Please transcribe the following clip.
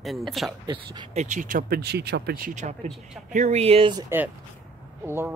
And chop. It's she chopping, she chopping, she chopping. Here we is at.